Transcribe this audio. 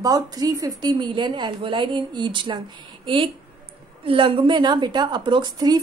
About 350 million alveoli in each lung. एक lung में ना बेटा अप्रोक्स 3